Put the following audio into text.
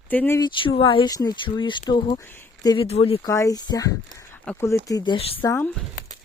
Ти не відчуваєш, не чуєш того, ти відволікаєшся. А коли ти йдеш сам,